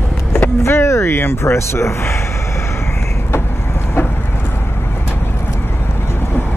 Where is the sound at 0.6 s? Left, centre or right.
Left.